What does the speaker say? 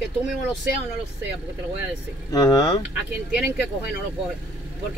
Que tú mismo lo seas o no lo seas, porque te lo voy a decir. Ajá. A quien tienen que coger, no lo coge. Porque